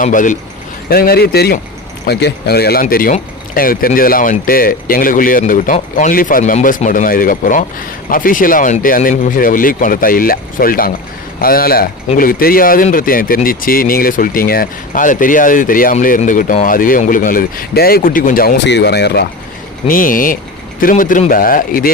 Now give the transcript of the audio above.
பதில். எனக்கு நிறைய தெரியும். ஓகே, எங்களுக்கு எல்லாம் தெரியும். எங்களுக்கு தெரிஞ்சதெல்லாம் வந்துட்டு எங்களுக்குள்ளேயே இருந்துக்கிட்டோம். Only for members மட்டும்தான். இதுக்கப்புறம் அஃபிஷியலாக வந்துட்டு அந்த இன்ஃபர்மேஷன் லீக் பண்ணுறதா இல்லை சொல்லிட்டாங்க. அதனால் உங்களுக்கு தெரியாதுன்றது எனக்கு தெரிஞ்சிச்சு, நீங்களே சொல்லிட்டீங்க. அதை தெரியாது தெரியாமலே இருந்துக்கிட்டோம், அதுவே உங்களுக்கு நல்லது. டேய் குட்டி கொஞ்சம் அவங்க சைடு வரேன் ஏறா, நீ திரும்ப திரும்ப இதே.